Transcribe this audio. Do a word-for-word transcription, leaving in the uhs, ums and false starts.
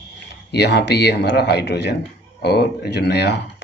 यहाँ पे ये हमारा हाइड्रोजन और जो नया।